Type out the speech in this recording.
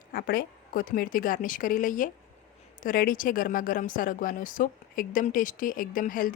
આપણે કોથમીરથી ગાર્નિશ કરી લઈએ. તો રેડી છે ગરમા ગરમ સરગવાનું સૂપ, એકદમ ટેસ્ટી, એકદમ હેલ્ધી.